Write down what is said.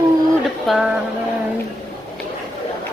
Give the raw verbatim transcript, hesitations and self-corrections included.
Depan.